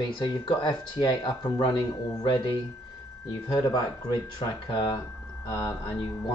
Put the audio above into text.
So you've got FTA up and running already. You've heard about GridTracker, and you